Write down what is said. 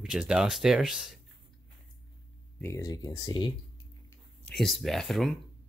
Which is downstairs, because you can see his bathroom.